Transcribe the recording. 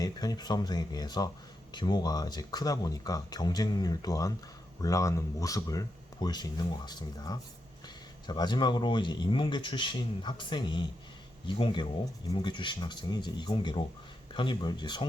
편입 수험생에 비해서 규모가 이제 크다 보니까 경쟁률 또한 올라가는 모습을 보일 수 있는 것 같습니다. 자, 마지막으로 이제 인문계 출신 학생이 이공계로, 인문계 출신 학생이 이제 이공계로 편입을 이제